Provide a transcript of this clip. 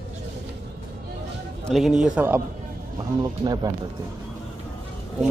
लेकिन ये सब अब हम लोग नहीं पहन सकते।